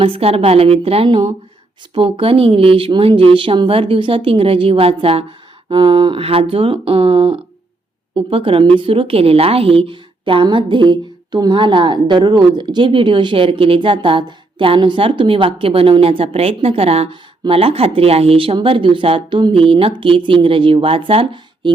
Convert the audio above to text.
नमस्कार बालमित्रांनो, spoken English म्हणजे 100 दिवसात इंग्रजी वाचा हा जो उपक्रम मी सुरू केलेला आहे, त्यामध्ये तुम्हाला दररोज जे व्हिडिओ शेअर केले जातात, त्यानुसार तुम्ही वाक्य बनवण्याचा प्रयत्न करा. मला खात्री आहे, 100 दिवसात तुम्ही नक्कीच इंग्रजी वाचाल.